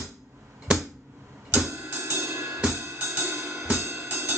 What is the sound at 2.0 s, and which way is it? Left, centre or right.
Cymbal, right.